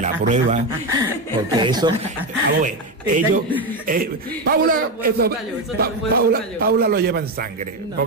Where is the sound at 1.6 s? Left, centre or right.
Centre.